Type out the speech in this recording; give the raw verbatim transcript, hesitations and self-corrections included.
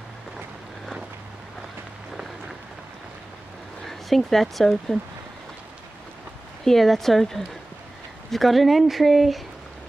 I think that's open. Yeah, that's open. We've got an entry.